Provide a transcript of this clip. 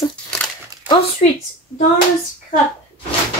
Ensuite, dans le scrap.